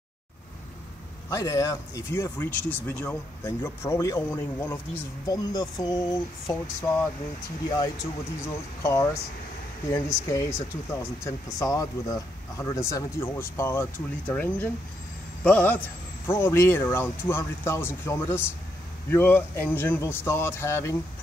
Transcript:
Hi there, if you have reached this video, then you're probably owning one of these wonderful Volkswagen TDI turbodiesel cars. Here in this case, a 2010 Passat with a 170 horsepower 2-liter engine. But probably at around 200,000 kilometers, your engine will start having